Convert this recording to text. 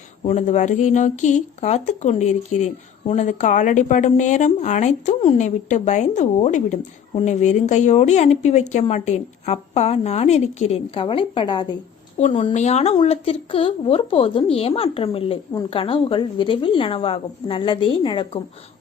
உனது வருகை நோக்கி காத்து கொண்டிருக்கிறேன். உனது காலடிப்படும் நேரம் அனைத்தும் உன்னை விட்டு பயந்து ஓடிவிடும். உன்னை வெறுங்கையோடு அனுப்பி வைக்க மாட்டேன். அப்பா நான் இருக்கிறேன், கவலைப்படாதே. உன் உண்மையான உள்ளத்திற்கு ஒருபோதும் ஏமாற்றமில்லை. உன் கனவுகள் விரைவில் நனவாகும். நல்லதே நடக்கும்.